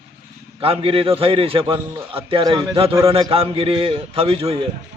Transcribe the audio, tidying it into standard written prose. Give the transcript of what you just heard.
કામગીરી તો થઈ રહી છે, પણ અત્યારે યુદ્ધના ધોરણે કામગીરી થવી જોઈએ.